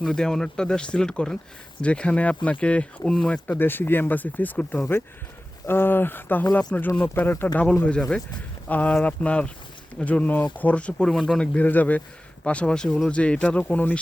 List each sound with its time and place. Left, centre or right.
0.0 s speech: centre
3.6 s speech: left
10.9 s speech: centre
11.5 s speech: left